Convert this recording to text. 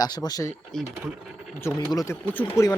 আশেপাশে এই জমিগুলোতে প্রচুর পরিমাণে।